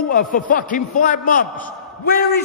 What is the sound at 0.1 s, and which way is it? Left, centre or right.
A man's voice, left.